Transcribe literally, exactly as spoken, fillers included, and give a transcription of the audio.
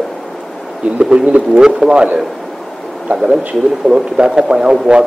E ele depois me ligou e falou, olha, está garantido, ele falou que vai acompanhar o voto.